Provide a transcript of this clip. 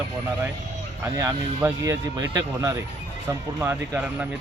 होणार आहे आणि आम्ही विभागीय जी बैठक होणार आहे, संपूर्ण अधिकाऱ्यांना मी.